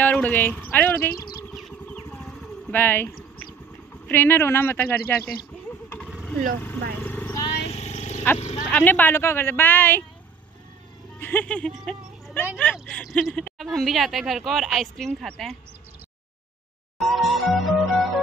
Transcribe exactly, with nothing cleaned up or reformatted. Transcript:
और उड़ गई, अरे उड़ गई। बाय। ट्रेनर रोना मत घर जाके। लो बाय। बाय। अब अपने बालों का कर दे बाय। अब हम भी जाते हैं घर को और आइसक्रीम खाते हैं।